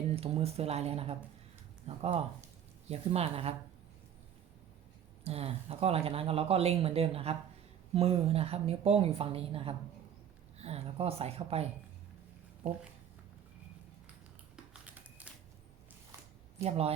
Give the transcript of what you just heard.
ถุงมือ sterile แล้วนะครับ แล้วก็เหยียบขึ้นมานะครับ แล้วก็หลังจากนั้นเราก็เล็งเหมือนเดิมนะครับ มือนะครับ นิ้วโป้งอยู่ฝั่งนี้นะครับ แล้วก็ใส่เข้าไป ปุ๊บ เรียบร้อย